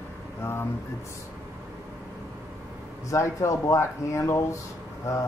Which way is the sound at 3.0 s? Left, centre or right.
Left.